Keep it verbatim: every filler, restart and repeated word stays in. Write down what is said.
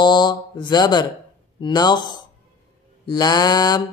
Zabar, Nakh, Lam.